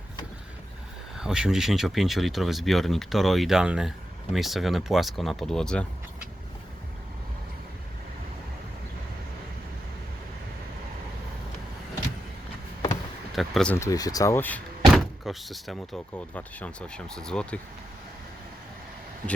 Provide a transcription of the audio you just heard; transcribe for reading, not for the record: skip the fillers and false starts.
85-litrowy zbiornik toroidalny umiejscowiony płasko na podłodze. Tak prezentuje się całość. Koszt systemu to około 2800 zł.